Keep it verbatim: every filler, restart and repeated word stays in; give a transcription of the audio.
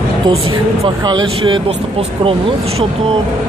Този, това хале ще е доста по-скромно, защото